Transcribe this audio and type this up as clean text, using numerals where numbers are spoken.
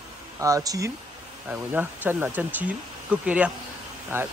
9. Đấy mọi người nhá, chân là chân 9, cực kỳ đẹp. Đấy.